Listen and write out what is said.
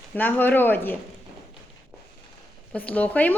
На городі. Послухаймо.